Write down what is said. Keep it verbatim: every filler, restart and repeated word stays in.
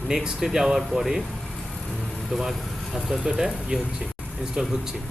নেক্সটে যাওয়ার পরে তোমার আস্তে আস্তে ওটা ইয়ে হচ্ছে, ইনস্টল হচ্ছে।